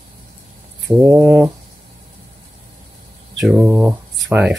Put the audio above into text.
405.